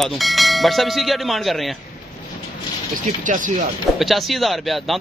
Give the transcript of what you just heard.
दूँ। बट साहब, इसकी क्या डिमांड कर रहे हैं? इसकी 85,000। 85,000 रुपया। दांतों।